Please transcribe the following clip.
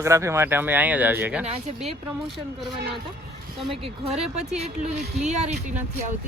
Photography માટે અમે અહીંયા જ આવીએ કે. અને આજે બે પ્રમોશન કરવાના હતા, તો અમે કે ઘરે પછી એટલું ક્લિયરિટી નથી આવતી.